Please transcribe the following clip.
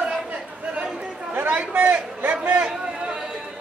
Right में, left में।